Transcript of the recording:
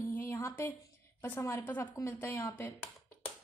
नहीं है यहाँ पे, बस हमारे पास आपको मिलता है यहाँ पे।